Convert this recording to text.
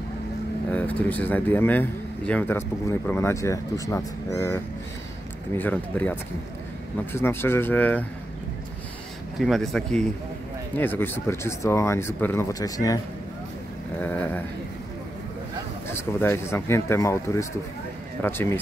W którym się znajdujemy. Idziemy teraz po głównej promenadzie tuż nad tym jeziorem Tyberiadzkim. No przyznam szczerze, że klimat jest taki, nie jest jakoś super czysto, ani super nowocześnie. Wszystko wydaje się zamknięte, mało turystów, raczej miejsce.